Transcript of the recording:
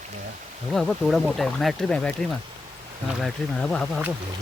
हवं हवं, केवढा मोठा आहे. बॅटरी मार, बॅटरी मार. हां, बॅटरी मार. हवं हवं हवं.